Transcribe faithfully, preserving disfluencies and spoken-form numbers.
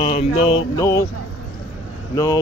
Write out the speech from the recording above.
Um, no, no, no.